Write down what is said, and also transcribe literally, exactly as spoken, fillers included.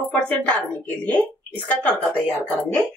ऊपर से डालने के लिए इसका तड़का तैयार करेंगे।